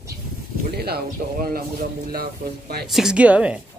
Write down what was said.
Boleh lah untuk orang lah mula-mula first bike. 6 gear eh?